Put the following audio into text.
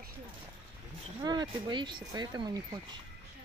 А, ты боишься, поэтому не хочешь.